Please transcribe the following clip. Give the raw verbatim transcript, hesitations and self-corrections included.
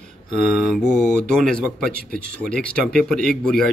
वो दो नेज़बक पच्चीस पच्चीस वाले, एक स्टाम्प पेपर, एक बोरी।